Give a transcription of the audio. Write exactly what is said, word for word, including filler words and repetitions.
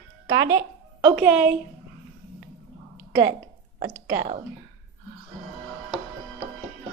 Got it? Okay. Good. Let's go.